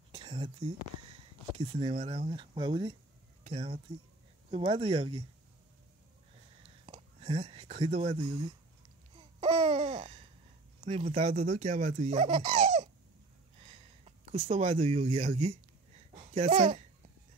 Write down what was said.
क्या बात हुई? किसने मारा होगा बाबूजी? क्या बात हुई? कोई बात हुई आपकी? है? कोई तो बात हुई होगी। नहीं बताओ तो दो, क्या बात हुई आपकी? कुछ तो बात हुई होगी आपकी। क्या सर?